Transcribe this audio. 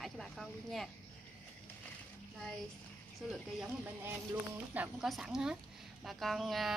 Cho bà con luôn nha. Đây, số lượng cây giống ở bên em luôn lúc nào cũng có sẵn hết. Bà con.